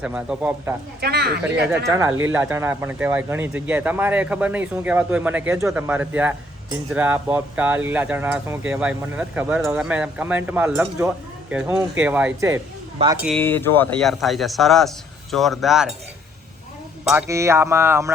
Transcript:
તો પોપટા એ કરીએ છે. ચણા, લીલા ચણા પણ કહેવાય ઘણી જગ્યાએ. તમારે ખબર નહીં શું કહેવાતું હોય, મને કહેજો. તમારે ત્યાં જીંજરા, પોપટા, લીલા ચણા શું કહેવાય મને નથી ખબર, તો તમે કમેન્ટમાં લખજો કે શું કહેવાય છે. બાકી જુઓ, તૈયાર થાય છે, સરસ, જોરદાર. બાકી આમાં હમણાં.